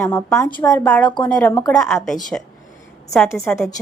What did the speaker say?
મહિનામાં પાંચ વાર બાળકોને રમકડા આપે છે. સાથે સાથે.